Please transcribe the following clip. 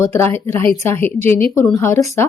राहायचं आहे, जेणेकरून हा रस्सा.